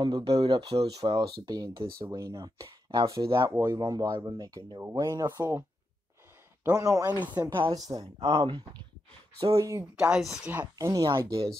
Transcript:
Rumble build up, so trails to be in this arena. After that Royal Rumble, I would make a new arena for. Don't know anything past then. So you guys got any ideas?